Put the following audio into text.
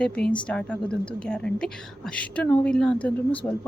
Pain start ಆಗೋದಂತೂ guarantee. ಅಷ್ಟು ನೋವಿಲ್ಲ ಅಂತಂದ್ರೂ ಸ್ವಲ್ಪ.